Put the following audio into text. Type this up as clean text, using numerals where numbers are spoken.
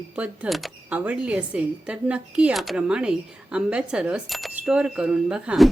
पद्धत आवडली असेल तर नक्की याप्रमाणे आंब्याचा रस स्टोअर करून बघा.